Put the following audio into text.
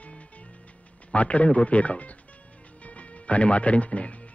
మాట్లాడింది గోపియే కావచ్చు, కానీ మాట్లాడించింది నేను.